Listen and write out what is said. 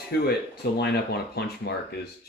To it to line up on a punch mark is